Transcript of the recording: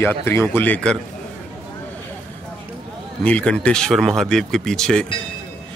यात्रियों को लेकर नीलकंठेश्वर महादेव के पीछे।